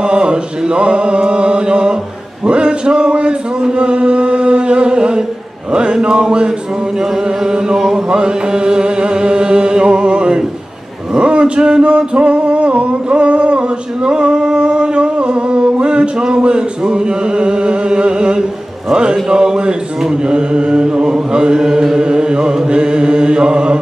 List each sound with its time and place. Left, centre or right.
0.0 s mantra: right
2.4 s chant: right
5.7 s a sound: right
7.4 s music: centre
11.1 s a sound: right
18.9 s chant: right